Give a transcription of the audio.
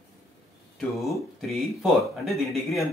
2 3 4 అంటే దీని డిగ్రీ ఎంత?